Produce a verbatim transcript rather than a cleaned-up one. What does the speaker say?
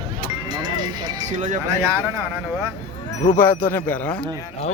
రూపాయతోనే Bera?